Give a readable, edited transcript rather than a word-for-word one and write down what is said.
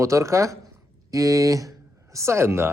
Motorkach i Sena.